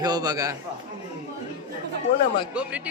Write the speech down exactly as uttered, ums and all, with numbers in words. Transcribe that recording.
हो बघा कोण मग गो प्रिटी.